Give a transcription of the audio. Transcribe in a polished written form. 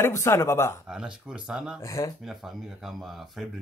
Karibu sana baba. Nashukuru sana. Mimi nafahamika kama Fredrick.